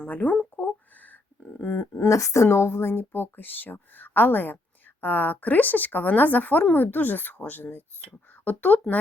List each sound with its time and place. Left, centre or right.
0.0 s speech: left
0.5 s a sound: left
1.5 s speech: left